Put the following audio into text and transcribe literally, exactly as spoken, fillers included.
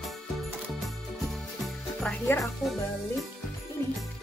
Terakhir aku beli ini.